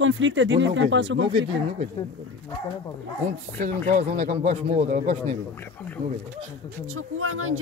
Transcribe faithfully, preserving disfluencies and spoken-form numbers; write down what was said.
Konflikte, dini të keni pasur konflikte? Nuk e di, nuk e di. Unë se më ka, unë e kam bashkë motra, bashkë nipër. Nuk e di. Shokuar nga.